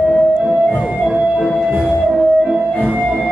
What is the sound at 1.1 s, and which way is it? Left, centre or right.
Music, centre.